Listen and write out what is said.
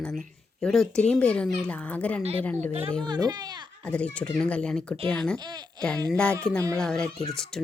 ഇവിടെ ഒത്തിരിയും പേരൊന്നുമില്ല, ആകെ രണ്ടേ രണ്ട് പേരേ ഉള്ളൂ. അത് റിച്ചൂട്ടനും കല്യാണിക്കുട്ടിയാണ്. രണ്ടാക്കി നമ്മൾ അവരെ തിരിച്ചിട്ടുണ്ട്.